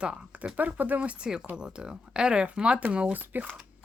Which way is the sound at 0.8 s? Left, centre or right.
Right.